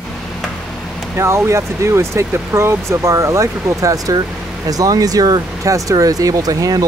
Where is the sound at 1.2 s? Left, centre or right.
Right.